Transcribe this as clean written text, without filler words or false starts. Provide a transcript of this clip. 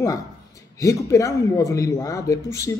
Vamos lá. Recuperar um imóvel leiloado é possível.